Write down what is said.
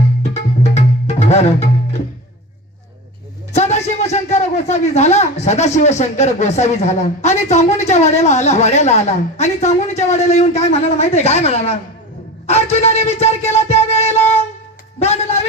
बरं. सदाशिव शंकर गोसावी झाला. सदाशिव शंकर गोसावी झाला. आणि चांगुणीच्या वाड्याला आला. वाड्याला आला. आणि चांगुणीच्या वाड्याला येऊन काय म्हणाला माहितीये का? काय म्हणाला? अर्जुनाने विचार केला त्या वेळेला बाण.